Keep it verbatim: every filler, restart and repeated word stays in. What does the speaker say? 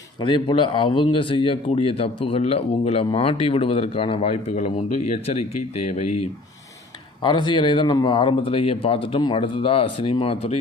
அதே போல் அவங்க செய்யக்கூடிய தப்புகளில் உங்களை மாட்டி விடுவதற்கான வாய்ப்புகளும் உண்டு. எச்சரிக்கை தேவை. அரசியலை தான் நம்ம ஆரம்பத்திலேயே பார்த்துட்டோம். அடுத்ததாக சினிமா துறை.